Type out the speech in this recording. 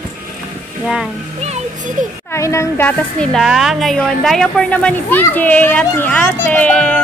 Yan. Kain ng gatas nila. Ngayon, diaper naman ni PJ at ni ate.